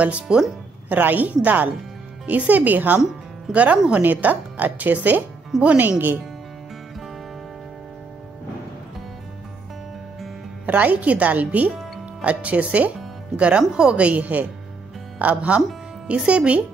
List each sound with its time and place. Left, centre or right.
0.0 s speech: right
0.8 s speech: right
10.7 s speech: right